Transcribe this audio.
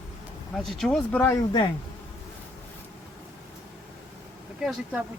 Значить, чого збираю в день? Таке життя.